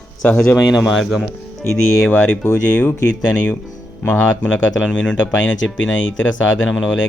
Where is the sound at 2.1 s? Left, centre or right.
Left.